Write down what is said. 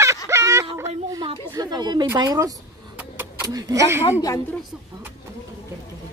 Ang laway mo, umapok na tayo. May virus. 나 감기 안 들었어.